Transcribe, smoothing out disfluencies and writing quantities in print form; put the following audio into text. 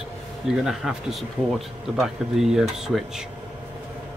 You're going to have to support the back of the switch.